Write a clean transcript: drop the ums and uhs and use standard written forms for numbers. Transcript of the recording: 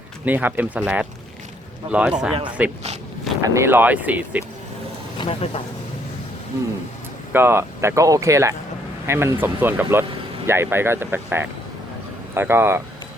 นี่ครับ M slash 130 อันนี้ 140 ไม่ค่อยต่าง ก็แต่ก็โอเคแหละ ให้มันสมส่วนกับรถใหญ่ไปก็จะแปลกๆ แล้วก็